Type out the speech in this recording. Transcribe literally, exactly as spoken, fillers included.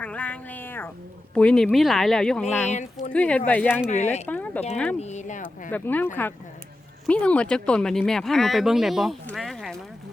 ข้างล่างแล้ว ปุ๋ยนี่มีหลายแล้วอยู่ข้างล่าง แม่นฝุ่น คือเฮ็ดไว้อย่างดีเลยป้าแบบงาม ดีแล้วค่ะ แบบงามคัก มีทั้งหมดจักต้นบัดนี้แม่พาหนูไปเบิ่งได้บ่ มาค่ะมา